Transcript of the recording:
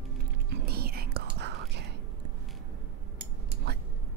Knee angle. Oh, okay. What?